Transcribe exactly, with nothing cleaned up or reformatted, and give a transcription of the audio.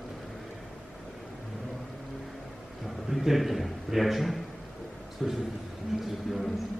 Так, бретельки прячем. Стой, стой, стой, стой, сейчас я сделаю.